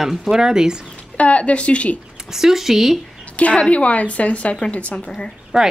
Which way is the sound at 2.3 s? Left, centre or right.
Centre.